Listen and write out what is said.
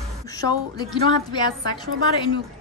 Show, like, you don't have to be as sexual about it, and you.